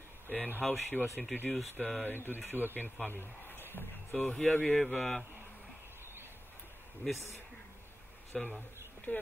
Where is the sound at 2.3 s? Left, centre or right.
Right.